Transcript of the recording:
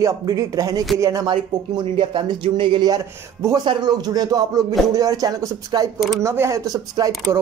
Updated रहने के लिए हमारी Pokemon India family से जुड़ने के लिए यार बहुत सारे लोग जुड़े हैं, तो आप लोग भी जुड़ जाओ और चैनल को सब्सक्राइब करो, नए आए तो सब्सक्राइब करो।